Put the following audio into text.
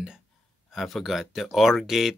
I forgot the OR gate.